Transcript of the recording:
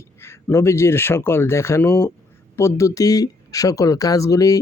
নবীজির সকল দেখানো পদ্ধতি, সকল কাজগুলি।